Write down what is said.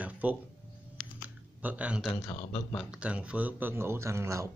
Phúc. Bất ăn tăng thọ, bất mặc tăng phước, bất ngủ tăng lộc.